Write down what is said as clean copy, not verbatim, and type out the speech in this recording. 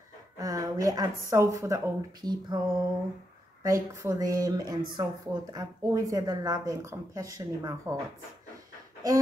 Where I'd sew for the old people, bake for them, and so forth. I've always had the love and compassion in my heart.